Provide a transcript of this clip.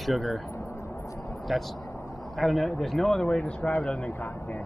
Sugar. That's, I don't know, there's no other way to describe it other than cotton candy.